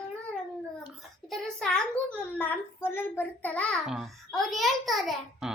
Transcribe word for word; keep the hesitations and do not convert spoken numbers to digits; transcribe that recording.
ರಂಗ ಈ ಥರ song ma'am ಫೋನಲ್ಲಿ ಬರುತ್ತಲ್ಲ, ಹಾಂ. ಅವ್ರು ಹೇಳ್ತಾರೆ. ಹಾಂ.